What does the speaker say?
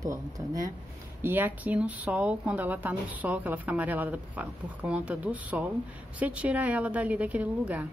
Planta, né? E aqui no sol, quando ela tá no sol, que ela fica amarelada por conta do sol, você tira ela dali daquele lugar.